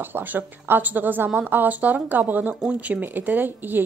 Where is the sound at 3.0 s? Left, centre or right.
Right.